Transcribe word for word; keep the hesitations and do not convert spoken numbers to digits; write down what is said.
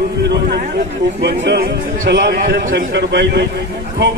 વીરોને ખૂબ ખૂબ વંદન, સલામ છે. શંકરભાઈનું ખૂબ.